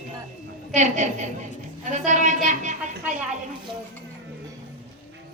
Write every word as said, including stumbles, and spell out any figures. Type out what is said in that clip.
करतात. आता सर्वांच्या हात खाली आले म्हटल्यावर.